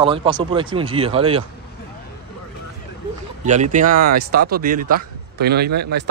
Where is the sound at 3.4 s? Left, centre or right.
Right.